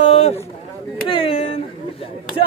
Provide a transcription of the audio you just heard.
3।